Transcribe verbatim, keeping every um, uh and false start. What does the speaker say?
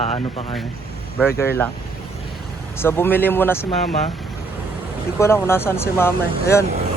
Ano pa kami? Burger lang. So bumili muna si mama. Hindi ko alam kung nasaan si mama eh. Ayun.